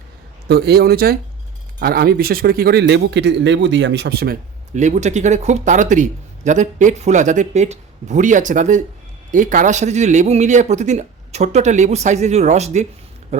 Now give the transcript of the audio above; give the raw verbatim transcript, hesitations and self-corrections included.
তো এই অনুযায়ী আর আমি বিশেষ করে কী করি, লেবু কেটে লেবু দিই আমি সবসময়। লেবুটা কী করে খুব তাড়াতাড়ি যাদের পেট ফোলা, যাদের পেট ভুঁড়ি আছে, তাদের এই কাড়ার সাথে যদি লেবু মিলিয়ে প্রতিদিন ছোট্ট একটা লেবু সাইজের যদি রস দিই।